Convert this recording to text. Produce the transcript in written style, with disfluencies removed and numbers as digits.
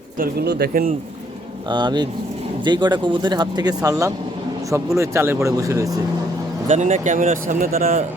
কবুতরগুলো দেখেন, আমি যেই কটা কবুতরের হাত থেকে ছাড়লাম সবগুলোই চালের পরে বসে রয়েছে। জানি না ক্যামেরার সামনে তারা।